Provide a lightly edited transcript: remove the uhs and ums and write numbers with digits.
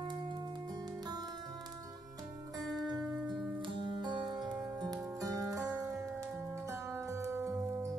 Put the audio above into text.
(no speech)